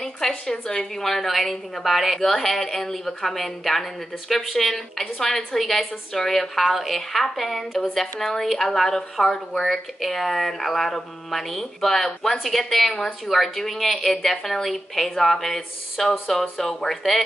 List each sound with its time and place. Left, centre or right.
0.5 s a woman's voice: centre
5.2 s a woman's voice: centre
7.9 s a woman's voice: centre